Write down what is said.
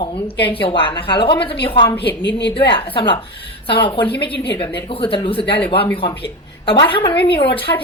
ของแกงเขียวหวานนะคะ แล้วก็มันจะมีความเผ็ดนิดๆด้วยอะสำหรับคนที่ไม่กินเผ็ดแบบเน็ตก็คือจะรู้สึกได้เลยว่ามีความเผ็ด แต่ว่าถ้ามันไม่มีรสชาติ